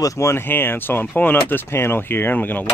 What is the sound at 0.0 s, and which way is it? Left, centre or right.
Speech, left.